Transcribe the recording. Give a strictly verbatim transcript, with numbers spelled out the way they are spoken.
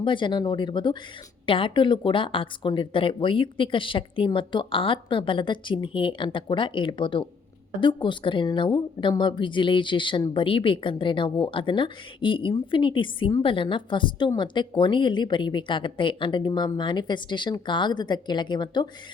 ಜನ ನೋಡಿರ್ಬೋದು, ಟ್ಯಾಟೂಲು ಕೂಡ ಹಾಕ್ಸ್ಕೊಂಡಿರ್ತಾರೆ. ವೈಯಕ್ತಿಕ ಶಕ್ತಿ ಮತ್ತು ಆತ್ಮಬಲದ ಚಿಹ್ನೆ ಅಂತ ಕೂಡ ಹೇಳ್ಬೋದು. ಅದಕ್ಕೋಸ್ಕರನೇ ನಾವು ನಮ್ಮ ವಿಜುವಲೈಸೇಷನ್ ಬರೀಬೇಕಂದ್ರೆ ನಾವು ಅದನ್ನು ಈ ಇನ್ಫಿನಿಟಿ ಸಿಂಬಲನ್ನು ಫಸ್ಟು ಮತ್ತು ಕೊನೆಯಲ್ಲಿ ಬರೀಬೇಕಾಗತ್ತೆ. ಅಂದರೆ ನಿಮ್ಮ ಮ್ಯಾನಿಫೆಸ್ಟೇಷನ್ ಕಾಗದದ ಕೆಳಗೆ ಮತ್ತು.